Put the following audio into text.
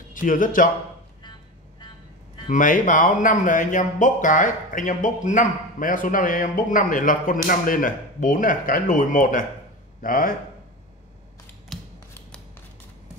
Chia rất chậm. Máy báo 5 này anh em bốc cái, anh em bốc 5, máy số 5 này anh em bốc 5 để lật con thứ 5 lên này, 4 này, cái lùi 1 này. Đấy.